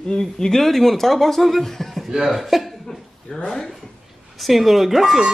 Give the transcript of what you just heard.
You good? You want to talk about something? Yeah. You all right? You seem a little aggressive.